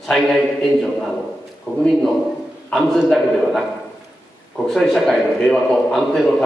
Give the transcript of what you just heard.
災害援助など国民の安全だけではなく、国際社会の平和と安定のた